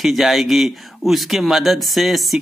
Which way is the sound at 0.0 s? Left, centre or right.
Centre.